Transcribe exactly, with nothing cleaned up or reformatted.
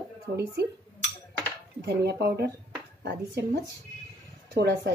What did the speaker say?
थोड़ी सी धनिया पाउडर आधी चम्मच, थोड़ा सा।